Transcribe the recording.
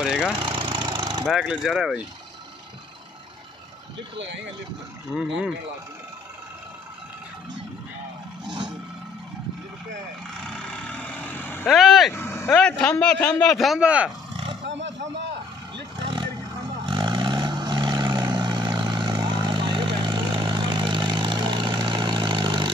पड़ेगा, बैक ले जा रहा है भाई। लिफ्ट लगाएंगे, लिफ्ट। ए ए थांबा थांबा थांबा थांबा थांबा, लिफ्ट काम करेगी, थांबा।